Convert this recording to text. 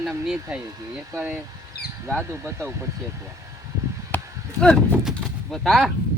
નામ નહીં થાય છે. એકવાર જાદુ બતાવવું પડશે એકવાર. બતા.